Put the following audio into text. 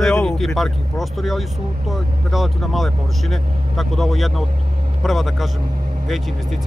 Ti parking prostori, ali su to relativno male površine, tako da ovo je jedna od prva, da kažem, veća investicija.